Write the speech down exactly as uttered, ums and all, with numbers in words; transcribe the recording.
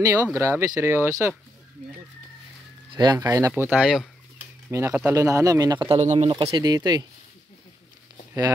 Ni oh, grabe, seryoso. So yan, kain na po tayo. May nakatalo na ano, may nakatalo na manok kasi dito eh. Kaya